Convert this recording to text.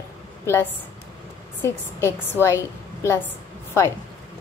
Plus 6xy plus 5.